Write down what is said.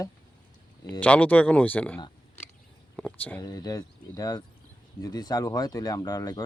চালু তো এখনো হয়েছে না? না। আচ্ছা। এটা যদি চালু হয় তাহলে আমরা লাগে।